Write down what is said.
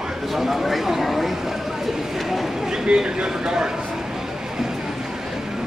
Keep me in your good regards.